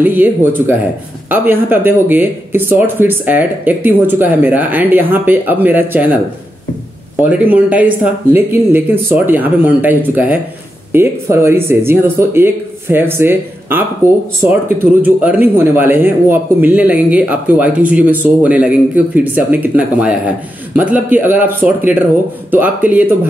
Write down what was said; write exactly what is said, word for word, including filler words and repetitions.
ये हो चुका है। अब यहाँ पे आप देखोगे कि short feeds add active हो चुका है मेरा, एंड यहाँ पे अब मेरा channel already monetise था, लेकिन लेकिन शॉर्ट यहाँ पे मोनेटाइज हो चुका है एक फरवरी से। जी हाँ दोस्तों, एक फेब से आपको शॉर्ट के थ्रू जो अर्निंग होने वाले हैं वो आपको मिलने लगेंगे, आपके Y T studio में शो होने लगेंगे कि फीड से आपने कितना कमाया है। मतलब कि अगर आप शॉर्ट क्रिएटर हो तो आपके लिए तो।